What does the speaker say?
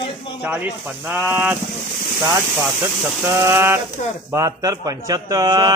40, 50, 60, 65, 70, 72, 75.